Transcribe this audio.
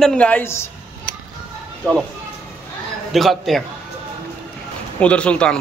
Guys चलो दिखाते हैं उधर सुल्तान।